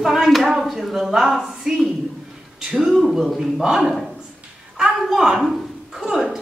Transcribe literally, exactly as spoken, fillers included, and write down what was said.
Find out in the last scene, two will be monarchs and one could.